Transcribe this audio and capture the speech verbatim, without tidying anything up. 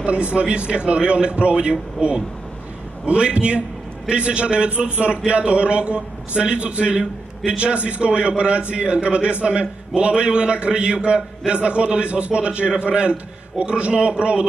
Станіславівських надрайонних проводів О У Н. В липні тисяча дев'ятсот сорок п'ятого року в селі Цуцилів під час військової операції енкаведистами була виявлена криївка, де знаходились господарчий референт окружного проводу.